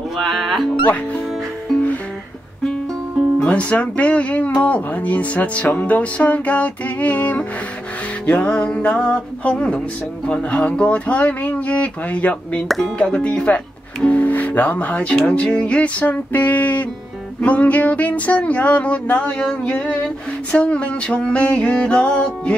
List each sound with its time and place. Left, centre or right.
0.2 s speech: centre
3.4 s speech: centre
8.3 s music: centre
12.6 s speech: centre
13.0 s music: centre
14.0 s speech: left
20.5 s music: centre